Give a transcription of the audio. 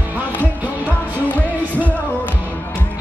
I think I'm about to explode.